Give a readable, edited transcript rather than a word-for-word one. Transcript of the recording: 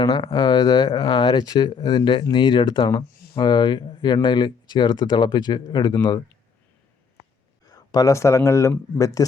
ഇത് അരച്ച് ഇതിൻ്റെ നീരെടുത്താണ് എണ്ണയിൽ ചേർത്ത് തിളപ്പിച്ച് എടുക്കുന്നത്. പല സ്ഥലങ്ങളിലും വ്യത്യസ്ത.